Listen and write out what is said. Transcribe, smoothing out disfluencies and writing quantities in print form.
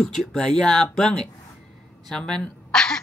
Jek bayi abang ya. Sampean.